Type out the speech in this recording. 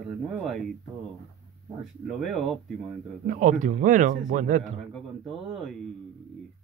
Renueva y todo. Bueno, lo veo óptimo dentro de todo. Óptimo, bueno, buen dato. Arrancó con todo y.